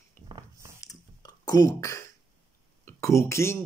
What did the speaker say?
Cook, cooking.